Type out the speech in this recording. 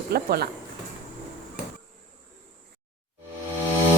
போகலாம்.